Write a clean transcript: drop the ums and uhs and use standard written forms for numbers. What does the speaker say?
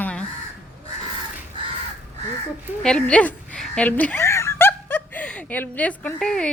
Help చేసుకుంటే.